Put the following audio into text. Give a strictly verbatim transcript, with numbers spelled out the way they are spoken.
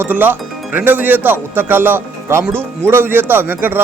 రెండో విజేత ఉత్తకాల రాముడు, మూడో విజేత వెంకటరావు.